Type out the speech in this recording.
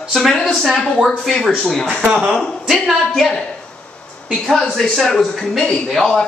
Submitted the sample, worked feverishly on it. Uh-huh. Did not get it because they said it was a committee. They all have